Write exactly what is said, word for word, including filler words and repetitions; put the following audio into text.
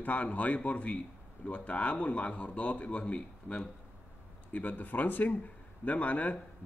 بتاع ال Hyper-V اللي هو التعامل مع الهاردات الوهمية، تمام. يبقى ال differencing ده معناه.